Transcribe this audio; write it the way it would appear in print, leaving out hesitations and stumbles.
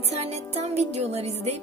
İnternetten videolar izleyip.